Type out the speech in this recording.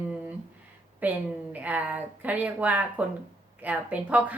เป็น เขาเรียกว่าคนเป็นพ่อ